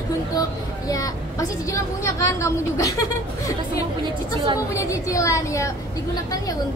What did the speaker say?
Untuk ya pasti cicilan punya kan kamu juga. Kita semua punya cicilan. Kita semua punya cicilan ya, digunakan ya.